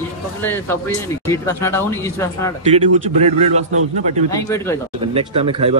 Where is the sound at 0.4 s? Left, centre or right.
Centre.